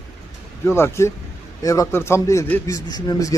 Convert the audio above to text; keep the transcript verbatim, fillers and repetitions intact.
Diyorlar ki evrakları tam değildi. Biz düşünmemiz